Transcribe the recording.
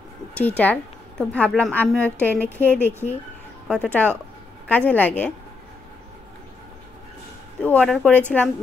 টিটার। তো ভাবলাম আমিও একটা এনে খেয়ে দেখি কতটা কাজে লাগে। তো অর্ডার করেছিলাম।